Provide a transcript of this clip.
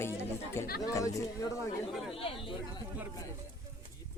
ഇല്ലിക്കൽ കല്ല്.